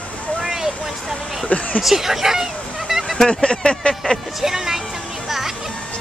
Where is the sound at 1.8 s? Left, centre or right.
Centre.